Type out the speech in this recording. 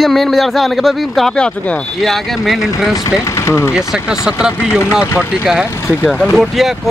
ये मेन बाजार से आने के बाद अभी कहाँ पे आ चुके हैं? ये आगे मेन एंट्रेंस पे, ये sector 17 B Yamuna authority का है। ठीक है। गलगोटिया।